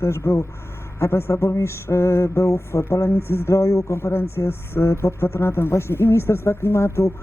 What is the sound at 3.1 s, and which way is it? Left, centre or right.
Speech, left.